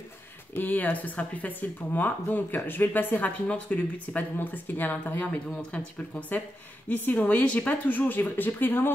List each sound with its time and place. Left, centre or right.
0.6 s speech: left